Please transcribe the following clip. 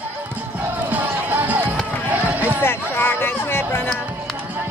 Nice set, Char. Nice head, Brenna.